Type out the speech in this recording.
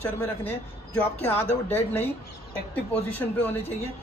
में रखने हैं। जो आपके हाथ है वो डेड नहीं, एक्टिव पोजीशन पे होने चाहिए।